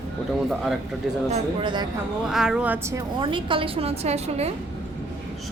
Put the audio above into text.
ওটার মধ্যে আর একটা ডিজাইন আছে। তারপরে দেখাবো, আরও আছে, অনেক কালেকশন আছে আসলে।